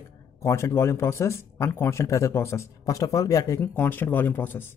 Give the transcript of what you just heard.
Constant volume process and constant pressure process. First of all, we are taking constant volume process.